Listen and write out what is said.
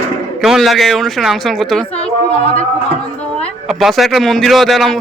কেমন লাগে এই অনুষ্ঠানে অংশগ্রহণ করতে? বিশাল, খুব আমাদের খুব আনন্দ হয়। আর পাশে একটা মন্দিরও দেখলাম।